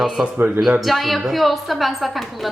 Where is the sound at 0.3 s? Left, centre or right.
Right.